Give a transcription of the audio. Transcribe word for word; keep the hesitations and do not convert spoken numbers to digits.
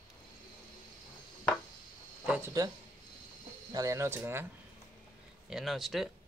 தேய்ச்சிட்டு மேலே எண்ணெய் வச்சுக்கோங்க. எண்ணெய் வச்சுட்டு.